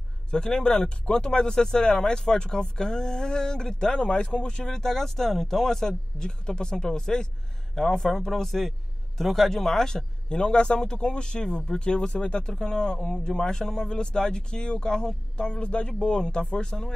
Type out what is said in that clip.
Só que lembrando que quanto mais você acelera, mais forte o carro fica gritando, mais combustível ele tá gastando. Então essa dica que eu tô passando pra vocês é uma forma pra você trocar de marcha e não gastar muito combustível, porque você vai estar trocando de marcha numa velocidade que o carro tá uma velocidade boa, não tá forçando.